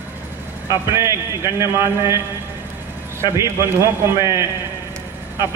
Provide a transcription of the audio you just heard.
अपने गण्यमान्य सभी बंधुओं को मैं।